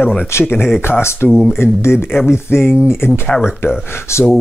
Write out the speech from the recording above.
On a chicken head costume and did everything in character. So